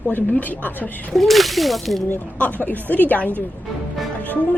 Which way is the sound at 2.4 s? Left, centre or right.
Left.